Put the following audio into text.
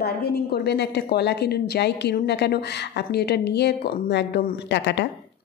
Bargaining করবেন, একটা কলা কিনুন, যাই কিনুন না কেন, আপনি এটা নিয়ে একদম টাকাটা।